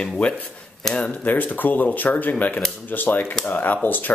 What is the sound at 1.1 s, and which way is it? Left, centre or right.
Speech, left.